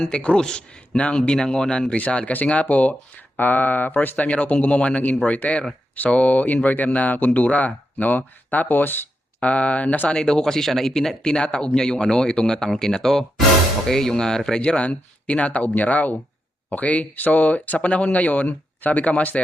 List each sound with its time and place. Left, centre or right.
0.2 s a man's voice: centre
2.0 s speech: left
9.4 s speech: left
10.1 s a man's voice: centre
11.2 s a man's voice: centre
14.6 s speech: left